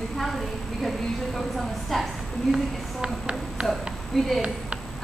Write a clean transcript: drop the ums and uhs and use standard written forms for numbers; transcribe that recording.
Musicality, because we usually focus on the steps, but the music is so important. So we did.